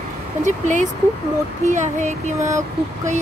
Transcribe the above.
म्हणजे प्लेस खूप मोठी आहे किंवा खूप काही.